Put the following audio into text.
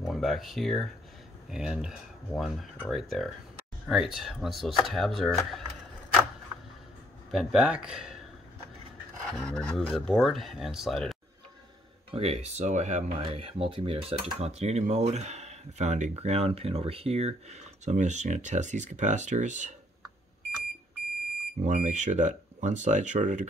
One back here and one right there. All right, once those tabs are bent back, you can remove the board and slide it. Okay, so I have my multimeter set to continuity mode. I found a ground pin over here. So I'm just going to test these capacitors. You want to make sure that one side shorted to